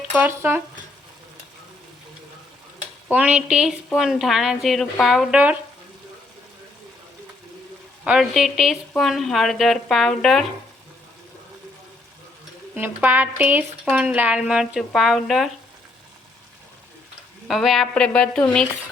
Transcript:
કરશું. 0.75 ટીસ્પૂન ધાણા જીરું પાવડર, અડધી ટીસ્પૂન હળદર પાવડર અને 5 ટીસ્પૂન લાલ મરચું પાવડર. હવે આપણે બધું મિક્સ.